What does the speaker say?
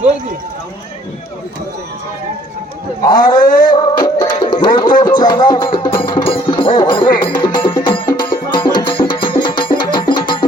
अरे YouTube channel. हो.